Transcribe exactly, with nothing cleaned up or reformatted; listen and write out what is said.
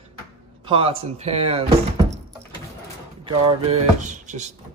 Pots and pans, garbage, just